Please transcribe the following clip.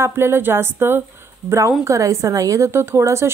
आपल्याला जास्त ब्राऊन करायचा नाहीये, तर तो थोडासा.